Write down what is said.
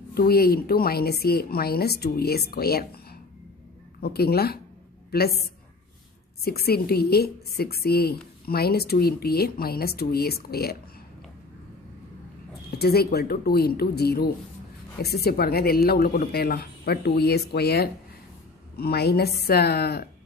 2a into minus a minus 2a square, ஓகேங்களா? Plus 6 into a 6a minus 2 into a minus 2a square, which is equal to 2 into 0. Next step பாருங்க, இது எல்லாம் உள்ள கொண்டு போயிடலாம். இப்போ 2a square minus.